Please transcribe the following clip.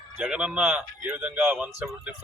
జగనన్న ఏ విధంగా 175.